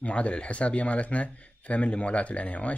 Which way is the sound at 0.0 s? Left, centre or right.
Left.